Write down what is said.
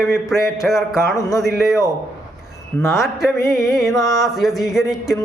ഈ പ്രേക്ഷകർ കാണുന്നതില്ലയോ? നാറ്റമീ നാസിക സ്വീകരിക്കുന്ന.